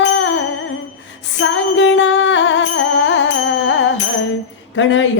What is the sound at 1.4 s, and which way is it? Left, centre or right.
Music, left.